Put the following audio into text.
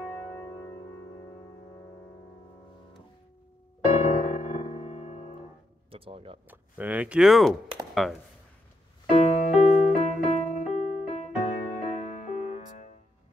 That's all I got. Thank you. Five.